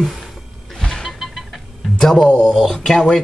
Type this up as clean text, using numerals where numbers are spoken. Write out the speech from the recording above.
Double. Can't wait.